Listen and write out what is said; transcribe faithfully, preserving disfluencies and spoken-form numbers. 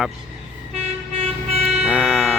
อ่า